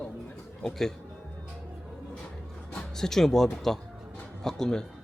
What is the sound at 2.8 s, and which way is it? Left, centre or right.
Speech, centre.